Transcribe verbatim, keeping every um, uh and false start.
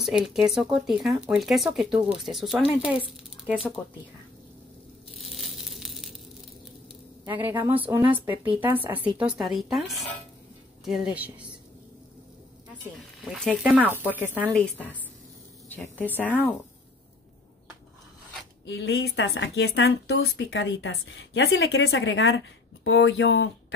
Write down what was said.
El queso cotija o el queso que tú gustes. Usualmente es queso cotija. Le agregamos unas pepitas así tostaditas. Delicious. Así. We take them out porque están listas. Check this out. Y listas. Aquí están tus picaditas. Ya si le quieres agregar pollo,